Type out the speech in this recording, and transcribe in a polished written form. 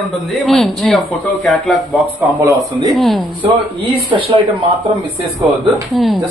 ఉంటుంది. మంచిగా photo catalogue box కాంబోలో వస్తుంది. సో ఈ స్పెషల్ ఐటమ్ మాత్రం మిస్ చేసుకోవద్దు.